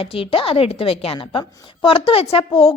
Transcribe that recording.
മാറ്റിയിട്ട് അതെടുത്ത് വെക്കാൻ. അപ്പം പുറത്ത് വെച്ചാൽ പോകും.